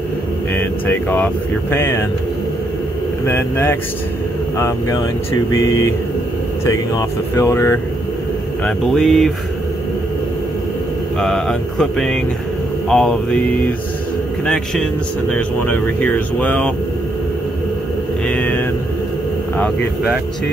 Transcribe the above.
And take off your pan. And then next, I'm going to be taking off the filter, and I believe unclipping all of these connections, and there's one over here as well. And I'll get back to